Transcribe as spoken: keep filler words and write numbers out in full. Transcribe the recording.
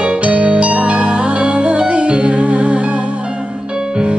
Cada día.